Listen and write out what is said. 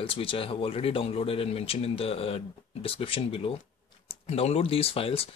Which I have already downloaded and mentioned in the description below. Download these files.